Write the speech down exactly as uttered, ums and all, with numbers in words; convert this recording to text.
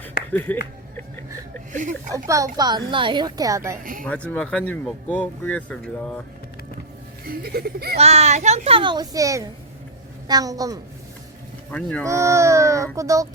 오빠, 오빠 안 나. 이렇게 해야 돼. 마지막 한 입 먹고 끄겠습니다. 와, 현타가 오신 양금. 안녕. 그, 구독.